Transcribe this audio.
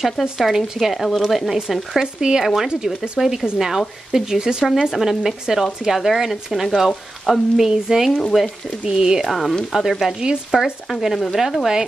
Bruschetta's starting to get a little bit nice and crispy. I wanted to do it this way because now the juices from this, I'm gonna mix it all together and it's gonna go amazing with the other veggies. First, I'm gonna move it out of the way.